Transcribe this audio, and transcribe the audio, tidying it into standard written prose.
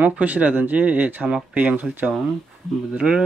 자막 표시라든지 자막 배경 설정 부분들을.